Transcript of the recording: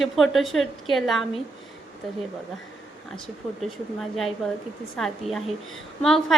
Photoshoot केला आम्ही. तर हे बघा, असे फोटोशूट. माझी आई बघा किती साधी आहे. मग.